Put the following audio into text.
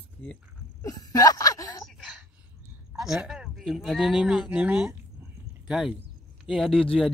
Yeah. Ati nimi kai. Hadi juu ya.